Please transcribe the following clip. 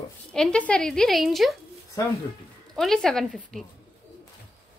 ఎంత సార్ ఇది range? 750. Only 750.